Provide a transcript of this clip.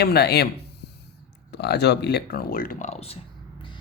એમના એમ. તો આ જવાબ ઇલેક્ટ્રોન વોલ્ટમાં આવશે.